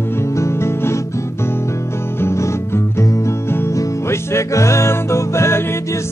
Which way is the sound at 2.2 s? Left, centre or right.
Left.